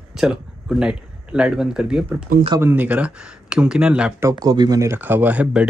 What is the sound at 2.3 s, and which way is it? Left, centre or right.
Speech, centre.